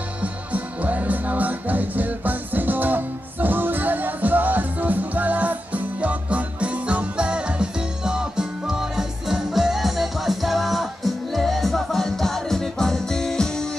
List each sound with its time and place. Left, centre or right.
0.2 s music: right; by 13.7 s centre